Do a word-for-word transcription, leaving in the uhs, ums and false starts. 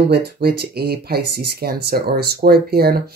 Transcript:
With, with a Pisces, Cancer, or a Scorpion.